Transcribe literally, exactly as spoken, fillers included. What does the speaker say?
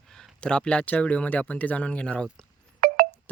तर आपल्या आजच्या व्हिडिओमध्ये आपण ते जाणून घेणार आहोत.